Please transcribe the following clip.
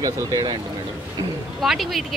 అసలు తేడా ఏంటి మేడం? వాటికి వీటికి?